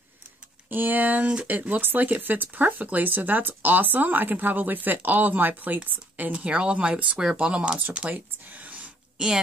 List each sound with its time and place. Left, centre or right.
0.7 s speech: right
1.2 s speech: right
1.5 s speech: right
6.3 s speech: right
8.1 s speech: right